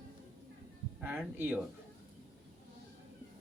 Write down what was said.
And your.